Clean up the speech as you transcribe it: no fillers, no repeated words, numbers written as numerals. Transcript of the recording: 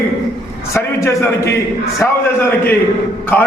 Service చేసేదానికి, సేవ చేసేదానికి.